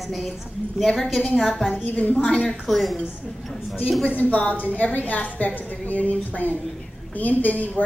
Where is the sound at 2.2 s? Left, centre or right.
Centre.